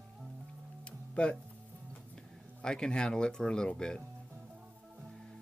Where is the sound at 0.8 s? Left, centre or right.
Centre.